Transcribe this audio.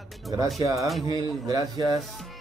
Gracias, Ángel, gracias.